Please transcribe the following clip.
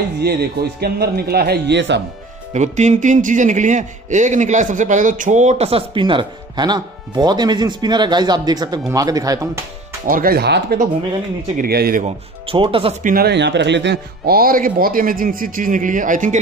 ये देखो इसके अंदर निकला है ये सब, देखो तीन तीन चीजें निकली हैं। एक निकला है सबसे पहले तो छोटा सा स्पिनर है ना, बहुत ही अमेजिंग स्पिनर है गाइज, आप देख सकते हो, घुमा के दिखाता हूँ। और गाइज हाथ पे तो घूमेगा नहीं, नीचे गिर गया। ये देखो छोटा सा स्पिनर है, यहाँ पे रख लेते हैं। और एक बहुत ही अमेजिंग सी चीज निकली है, I think.